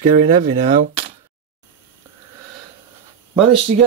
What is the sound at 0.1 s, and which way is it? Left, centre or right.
Speech, right.